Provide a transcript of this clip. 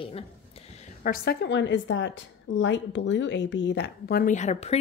Our second one is that light blue AB, that one we had a pretty